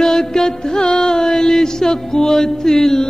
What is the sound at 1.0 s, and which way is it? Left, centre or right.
Chant, centre.